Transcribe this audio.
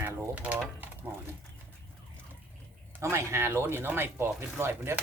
5 โลพอหม้อนี่ หน่อไม้ 5 โลนี่ หน่อไม้ปอกเรียบร้อยพุ่นเด้อ